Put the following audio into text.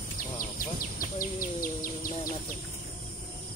बाबा। कोई मेहनत।